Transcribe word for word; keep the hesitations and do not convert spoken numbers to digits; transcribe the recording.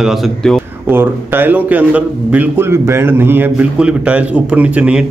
लगा सकते हो। और टाइलों के अंदर बिल्कुल भी बैंड नहीं है, बिल्कुल भी टाइल्स ऊपर नीचे नहीं है।